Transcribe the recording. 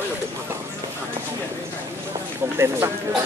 ตรงเต็นท์ป่ะ